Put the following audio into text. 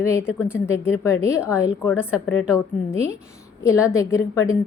అయితే కొంచెం దగ్గర పడి ఆయిల్ కూడా సపరేట్ అవుతుంది. ఇలా దగ్గరికి పడిన.